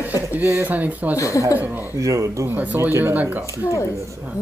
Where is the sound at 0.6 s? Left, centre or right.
Right.